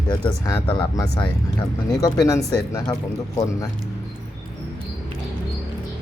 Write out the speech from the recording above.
เดี๋ยวจะหาตลับมาใส่นะครับ อันนี้ก็เป็นอันเสร็จนะครับผมทุกคนนะ